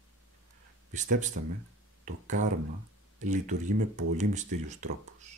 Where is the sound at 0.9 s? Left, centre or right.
Right.